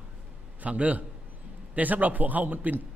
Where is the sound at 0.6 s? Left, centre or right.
Right.